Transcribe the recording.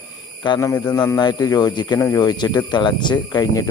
കാരണം ഇത് നന്നായിട്ട് യോജിക്കണം. യോജിച്ചിട്ട് തിളച്ച് കഴിഞ്ഞിട്ട്.